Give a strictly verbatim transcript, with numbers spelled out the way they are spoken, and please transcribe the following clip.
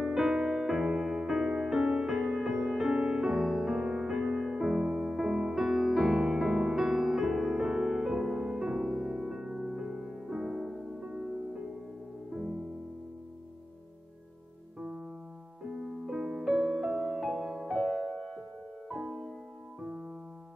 (no speech)